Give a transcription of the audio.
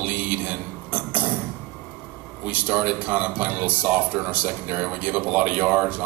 Lead, and we started kind of playing a little softer in our secondary, and we gave up a lot of yards.